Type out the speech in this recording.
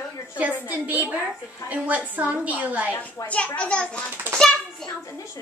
Justin Bieber? And what song do you like? Justin.